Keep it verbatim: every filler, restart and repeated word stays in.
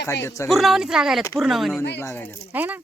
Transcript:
खाद्य. पूर्णावणीच लागायला, पूर्णावणी. लागायला. आहे ना.